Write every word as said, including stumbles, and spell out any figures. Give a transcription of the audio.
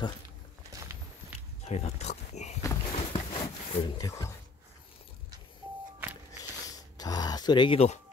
차에다 턱 올리면 되고. 자, 쓰레기도.